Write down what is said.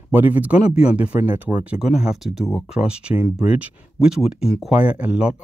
But if it's going to be on different networks, you're going to have to do a cross-chain bridge, which would inquire a lot